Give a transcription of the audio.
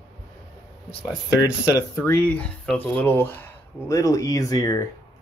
It's my third set of three. Felt a little easier.